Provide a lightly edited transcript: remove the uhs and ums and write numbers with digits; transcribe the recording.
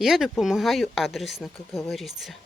Я допомагаю адресно, як говориться.